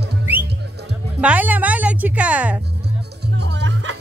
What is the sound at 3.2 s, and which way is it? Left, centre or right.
Music, right.